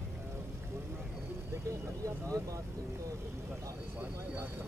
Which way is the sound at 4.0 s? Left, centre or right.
Right.